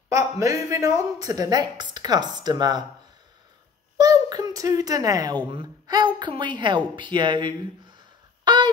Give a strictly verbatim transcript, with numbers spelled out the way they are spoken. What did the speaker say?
But moving on to the next customer. Welcome to Dunelm. How can we help you? I